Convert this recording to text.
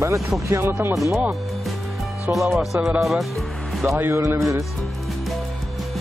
Ben de çok iyi anlatamadım ama sorular varsa beraber daha iyi öğrenebiliriz.